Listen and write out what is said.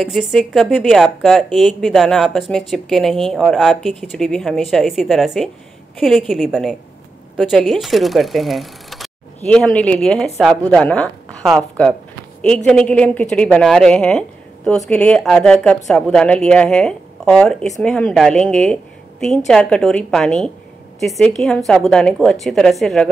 जिससे कभी भी आपका एक भी दाना आपस में चिपके नहीं और आपकी खिचड़ी भी हमेशा इसी तरह से खिली खिली बने। तो चलिए शुरू करते हैं। ये हमने ले लिया है साबूदाना हाफ कप। एक जने के लिए हम खिचड़ी बना रहे हैं तो उसके लिए आधा कप साबूदाना लिया है और इसमें हम डालेंगे 3-4 कटोरी पानी, जिससे कि हम साबूदाने को अच्छी तरह से रगड़।